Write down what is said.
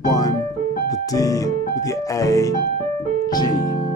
1, the D with the A, G.